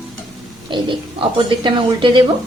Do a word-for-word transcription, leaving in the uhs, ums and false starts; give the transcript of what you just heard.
এই দিক অপর দিকটা আমি উল্টে দেবো।